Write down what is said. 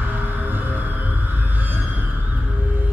(no speech)